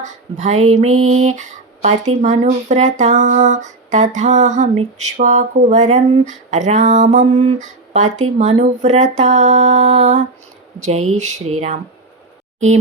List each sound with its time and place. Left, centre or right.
0.0 s speech: right
0.9 s a sound: right
1.2 s speech: right
10.9 s speech: right
11.2 s speech: right
12.5 s speech: right